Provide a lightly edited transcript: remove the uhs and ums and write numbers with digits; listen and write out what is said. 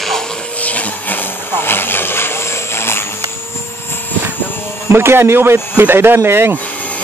เมื่อกี้นิ้วไปปิด idle เอง